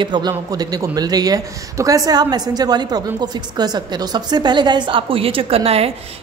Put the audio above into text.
Problem आपको देखने को मिल रही है। तो कैसे आप मैसेंजर वाली प्रॉब्लम को फिक्स कर सकते हैं? तो सबसे पहले गाइस आपको ये चेक करना है।